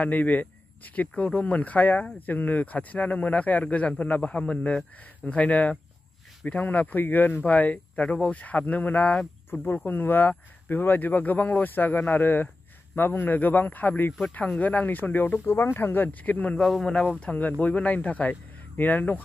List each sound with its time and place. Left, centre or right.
0.0 s speech: left
9.5 s speech: left
16.5 s speech: centre; by 19.2 s left